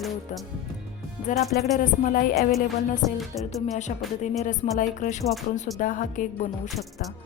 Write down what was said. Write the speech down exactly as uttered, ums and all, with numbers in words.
होतं. जर आपल्याकडे रसमलाई अवेलेबल नसेल तर तुम्ही अशा पद्धतीने रसमलाई क्रश वापरूनसुद्धा हा केक बनवू शकता.